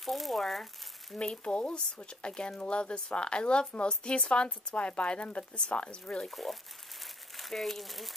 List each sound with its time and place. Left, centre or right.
0.0 s speech: centre
1.1 s speech: left
1.4 s speech: left
6.2 s speech: centre